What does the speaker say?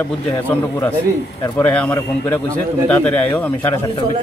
বুঝছে হ্যাঁ চন্দ্রপুর আছে। তারপরে হ্যাঁ আমার ফোন করে কইছে তুমি তাড়াতাড়ি আইও, আমি 7:30টার ভিতরে।